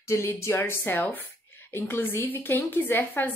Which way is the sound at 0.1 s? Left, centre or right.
Left.